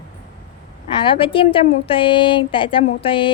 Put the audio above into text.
แล้วไปจิ้มจมูกตัวเอง แตะจมูกตัวเอ